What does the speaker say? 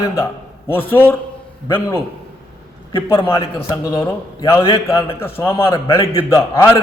Hosur Bengaluru tipper ಮಾಲೀಕರ ಸಂಘದವರು ಯಾವುದೇ ಕಾರಣಕ್ಕೆ ಸೋಮವಾರ ಬೆಳಗ್ಗಿದ್ದ 6.